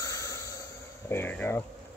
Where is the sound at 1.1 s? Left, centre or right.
Left.